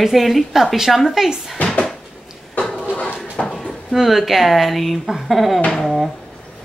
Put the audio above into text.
There's Haley puppy. Show him the face. Look at him. Oh.